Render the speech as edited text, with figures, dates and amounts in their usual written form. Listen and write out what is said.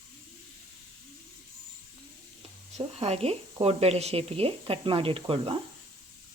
So ಹಾಗೆ ಕೋಡ್ಬಳೆ ಶೇಪಿಗೆ cut ಮಾಡಿ ಇಟ್ಕೊಳ್ಳುವ.